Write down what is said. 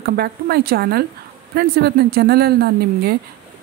Welcome back to my channel. Friends, ಇವತ್ತು ನನ್ನ ಚಾನಲಲ್ಲಿ ನಾನು ನಿಮಗೆ